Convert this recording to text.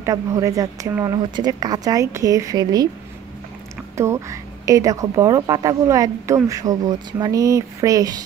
ভরে যাচ্ছে, মনে হচ্ছে যে কাঁচাই খেয়ে ফেলি। তো এই দেখো বড় পাতাগুলো একদম সবুজ, মানে ফ্রেশ।